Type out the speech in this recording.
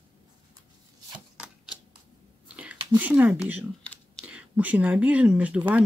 Мужчина обижен. Мужчина обижен, между вами.